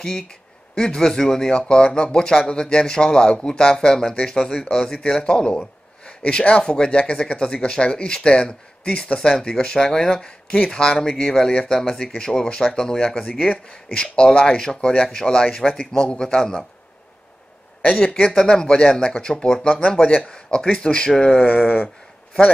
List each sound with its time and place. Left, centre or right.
0.0 s speech: centre
17.8 s speech: centre
21.4 s a sound: left